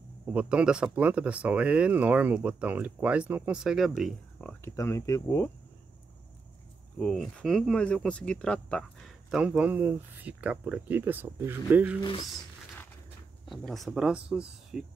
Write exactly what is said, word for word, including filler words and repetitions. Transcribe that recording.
O botão dessa planta, pessoal, é enorme o botão, ele quase não consegue abrir. Ó, aqui também pegou um fungo, mas eu consegui tratar. Então vamos ficar por aqui, pessoal. Beijo, beijos. Abraço, abraços. Fica.